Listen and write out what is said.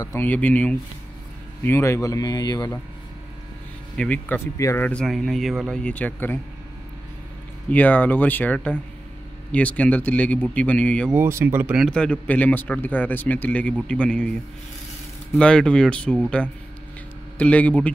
हूँ। ये भी न्यू राइवल में है ये वाला। ये भी काफ़ी प्यारा डिज़ाइन है ये वाला, ये चेक करें। ये all over shirt है, ये इसके अंदर तिल्ले की बूटी बनी हुई है। वो सिंपल प्रिंट था जो पहले मस्टर्ड दिखाया था, इसमें तिल्ले की बूटी बनी हुई है। Light weight suit है, तिल्ले की बूटी।